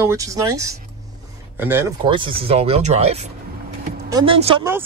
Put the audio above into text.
Which is nice. And then, of course, this is all-wheel drive. And then something else.